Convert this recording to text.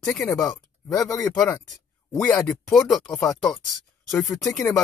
Thinking about. Very, very important. We are the product of our thoughts. So if you're thinking about